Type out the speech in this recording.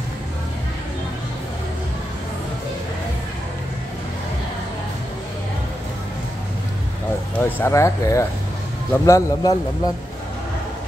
Rồi, xả rác kìa. Lụm lên, lụm lên, lụm lên.